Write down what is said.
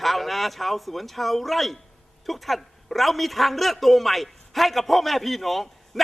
ชาวนาชาวสวนชาวไร่ ทุกท่านเรามีทางเลือกตัวใหม่ ให้กับพ่อแม่พี่น้อง